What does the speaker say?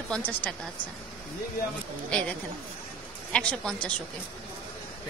50 টাকা। আচ্ছা, এই দেখেন 150। ওকে।